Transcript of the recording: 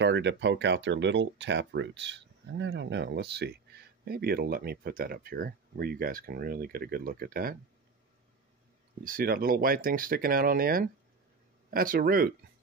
Started to poke out their little tap roots. And I don't know, let's see. Maybe it'll let me put that up here where you guys can really get a good look at that. You see that little white thing sticking out on the end? That's a root.